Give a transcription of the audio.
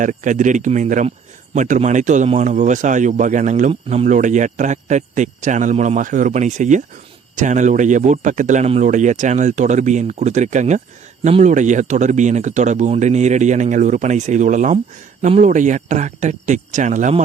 கதிரடிக்கும் இயந்திரம் மற்றும் அனைத்து விதமான விவசாய உபகரணங்களும் நம்மளுடைய tractor tech channel மூலமாக விற்பனை செய்ய சேனலுடைய போர்ட் பக்கத்தில் நம்மளுடைய சேனல் தொடர்பு எண் கொடுத்துருக்காங்க. நம்மளுடைய தொடர்பு எண்ணுக்கு தொடர்பு கொண்டு நேரடியாக நீங்கள் விற்பனை செய்து கொள்ளலாம். நம்மளுடைய டிராக்டர் டெக் சேனலை.